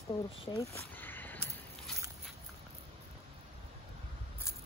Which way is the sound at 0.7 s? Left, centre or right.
Centre.